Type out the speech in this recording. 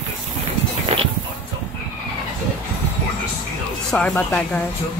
Sorry about that, guys.